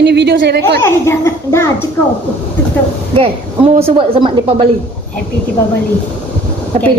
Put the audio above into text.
Ini video saya rekod. Eh, jangan. Dah cukup. Tutup. Okay, mau sebut selamat Deepavali. Happy Deepavali. Happy.